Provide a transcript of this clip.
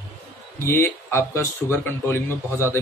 ये आपका sugar controlling में बहुत ज़्यादा।